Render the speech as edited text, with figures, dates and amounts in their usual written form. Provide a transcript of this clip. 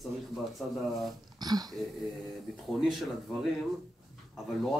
צריך בצד הביטחוני של הדברים, אבל נורא.